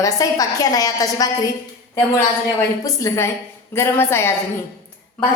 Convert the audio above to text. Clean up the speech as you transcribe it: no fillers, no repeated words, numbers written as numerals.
स्वयंपाक केलाय आताची भाकरी, त्यामुळे अजून हे पुसलं नाही, गरमच आहे अजूनही.